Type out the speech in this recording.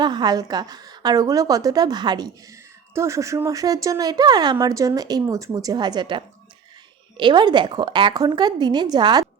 হালকা আর ওগুলো কতটা ভারী। তো শ্বশুরমশাইয়ের জন্য এটা আর আমার জন্য এই মুচমুচে ভাজাটা। এবার দেখো এখনকার দিনে যা।